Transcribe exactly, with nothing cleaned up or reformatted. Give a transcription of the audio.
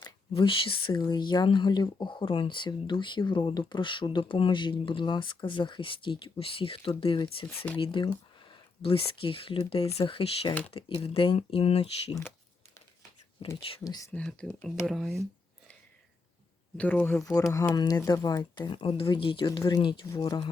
Вищі сили, янголів, охоронців, духів роду, прошу, допоможіть, будь ласка, захистіть усіх, хто дивиться це відео, близьких людей, захищайте і вдень, і вночі. Заперечую, весь негатив убираю. Дороги ворогам не давайте, одведіть, одверніть ворога.